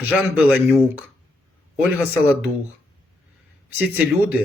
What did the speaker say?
Жан Беланюк, Ольга Саладух. Всі ці люди.